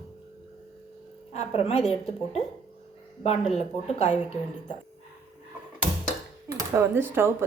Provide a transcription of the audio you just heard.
அப்புறமா இதை எடுத்து போட்டு பாண்டலில் போட்டு காய வைக்க வேண்டியது தான். இப்போ வந்து ஸ்டவ்.